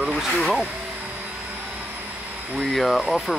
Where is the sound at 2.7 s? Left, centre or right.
Centre.